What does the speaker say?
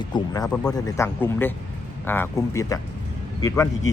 กลุ่มนะครับเพิ่นบ่ทันได้ตั้งกลุ่มเด้ กลุ่มปิดอ่ะ ปิดวันที่